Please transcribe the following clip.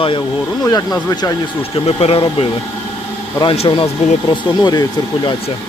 Вгору. Ну, як на звичайні сушки, ми переробили. Раніше у нас було просто норію циркуляція.